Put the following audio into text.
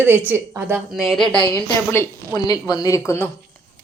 തേച്ച് അതാ നേരെ ഡൈനിങ് ടേബിളിൽ മുന്നിൽ വന്നിരിക്കുന്നു.